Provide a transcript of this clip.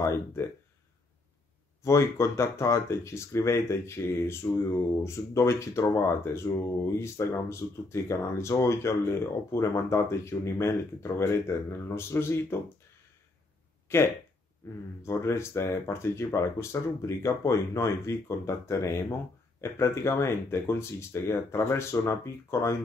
Voi contattateci, scriveteci su dove ci trovate, su Instagram, su tutti i canali social, oppure mandateci un'email che troverete nel nostro sito, che vorreste partecipare a questa rubrica. Poi noi vi contatteremo e praticamente consiste che attraverso una piccola